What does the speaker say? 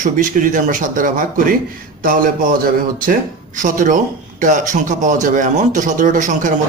120কে যদি আমরা 7 দ্বারা ভাগ করি তাহলে পাওয়া যাবে হচ্ছে 17টা সংখ্যা পাওয়া যাবে এমন। তো 17টা সংখ্যার মধ্যে